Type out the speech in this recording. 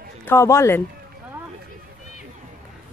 Ta bollen.